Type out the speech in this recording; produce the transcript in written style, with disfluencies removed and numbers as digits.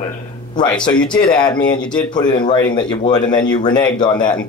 Right, so you did add me, and you did put it in writing that you would, and then you reneged on that and